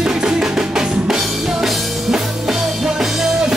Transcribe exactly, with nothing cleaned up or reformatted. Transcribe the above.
One love, one love, one love.